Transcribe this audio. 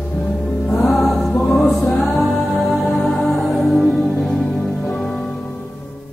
At korosan.